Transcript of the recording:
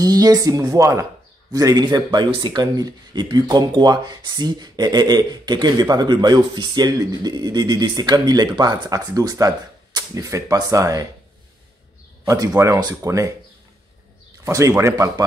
Bien s'émouvoir là. Vous allez venir faire maillot 50 000. Et puis comme quoi, si quelqu'un ne vient pas avec le maillot officiel de 50 000, il ne peut pas accéder au stade. Ne faites pas ça. Hein. Entre Ivoiriens, on se connaît. De toute façon, Ivoirien ne parle pas.